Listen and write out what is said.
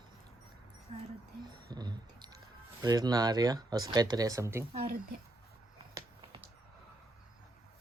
आराध्य. प्रेरणा आर्य असं काहीतरी आहे समथिंग. आराध्य.